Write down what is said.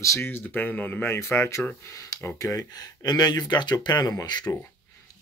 Overseas, depending on the manufacturer. Okay, and then you've got your Panama straw.